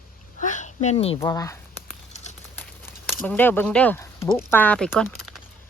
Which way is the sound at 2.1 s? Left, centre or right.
Left.